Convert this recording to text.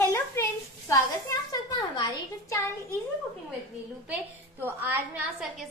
Hello friends, स्वागत है आप सबका हमारे YouTube channel easy cooking with Neelu पे। तो आज मैं आप सबके